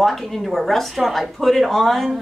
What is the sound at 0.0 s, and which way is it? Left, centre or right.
A woman's voice, centre.